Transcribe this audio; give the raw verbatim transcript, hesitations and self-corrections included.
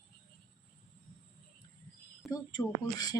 তো চৌকো।